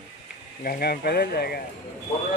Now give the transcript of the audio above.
गंगा में पैदल जाएगा।